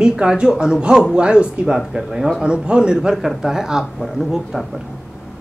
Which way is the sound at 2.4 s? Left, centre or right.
Centre.